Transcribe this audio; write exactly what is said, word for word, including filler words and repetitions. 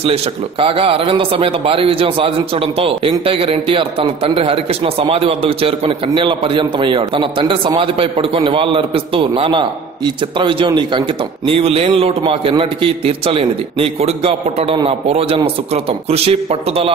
విశ్లేషకులు. కాగా అరవింద సమేత భారీ విజయం సాధించడంతో యంగ్ టైగర్ ఎన్టీఆర్ తన తండ్రి హరికృష్ణ సమాధి వద్దకు చేరుకుని కన్నీళ్ల పర్యంతమయ్యాడు. తన తండ్రి సమాధిపై పడుకొని నివాళులర్పిస్తూ, నానా, ఈ చిత్ర విజయం నీకు అంకితం. నీవు లేని లోటు మాకు ఎన్నటికీ తీర్చలేనిది. నీ కొడుగ్గా పుట్టడం నా పూర్వజన్మ సుకృతం. కృషి, పట్టుదల.